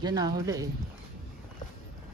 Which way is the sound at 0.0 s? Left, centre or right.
Centre.